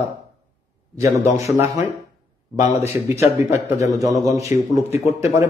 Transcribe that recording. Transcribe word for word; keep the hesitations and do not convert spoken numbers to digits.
যেন ধ্বংস না হয়, বাংলাদেশের বিচার বিভাগটা যেন জনগণ সেই উপলব্ধি করতে পারে।